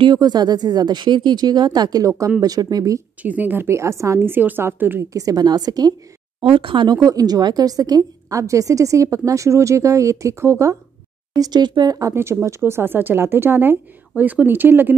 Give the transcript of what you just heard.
Video को ज़्यादा से ज़्यादा शेयर कीजिएगा ताकि लोग कम बजट में भी चीज़ें घर पे आसानी से और साफ़ तरीके से बना सकें और खानों को एंजॉय कर सकें। आप जैसे जैसे ये पकना शुरू हो जाएगा ये थिक होगा। इस स्टेज पर आपने चम्मच को साथ साथ चलाते जाना है और इसको नीचे लगने।